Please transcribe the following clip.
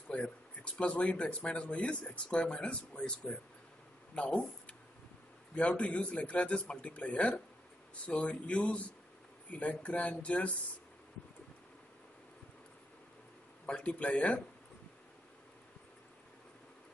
Square. X plus y into x minus y is x square minus y square. Now we have to use Lagrange's multiplier. So use Lagrange's multiplier.